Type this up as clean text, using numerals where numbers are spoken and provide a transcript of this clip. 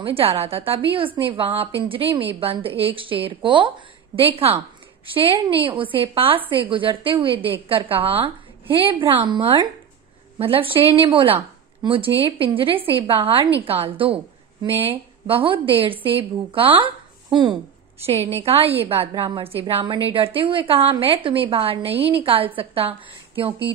में जा रहा था। तभी उसने वहां पिंजरे में बंद एक शेर को देखा। शेर ने उसे पास से गुजरते हुए देखकर कहा, हे ब्राह्मण, मतलब शेर ने बोला, मुझे पिंजरे से बाहर निकाल दो, मैं बहुत देर से भूखा हूँ। शेर ने कहा ये बात ब्राह्मण से। ब्राह्मण ने डरते हुए कहा, मैं तुम्हें बाहर नहीं निकाल सकता क्योंकि